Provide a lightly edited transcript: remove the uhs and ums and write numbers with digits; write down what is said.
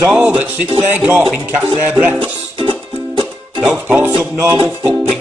All that sits there gawping catch their breaths. Those poor subnormal foot.